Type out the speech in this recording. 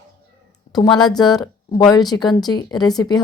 तुम्हाला जर बॉईल चिकनची रेसिपी